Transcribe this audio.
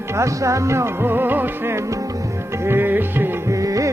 হাসান হোসেন এসে।